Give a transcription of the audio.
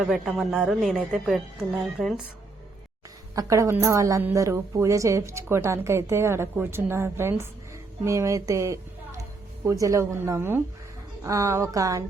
పెట్టమన్నారు, నేనైతే పెడుతున్నాను ఫ్రెండ్స్. అక్కడ ఉన్న వాళ్ళందరూ పూజ చేయించుకోవటానికి అయితే అక్కడ కూర్చున్నారు ఫ్రెండ్స్. మేమైతే పూజలో ఉన్నాము. ఒక.